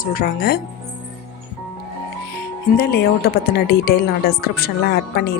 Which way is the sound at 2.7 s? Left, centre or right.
Left.